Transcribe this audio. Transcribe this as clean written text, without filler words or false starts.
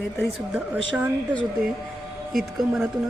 तरीसुद्धा अशांतच होते. इतकं मनातून.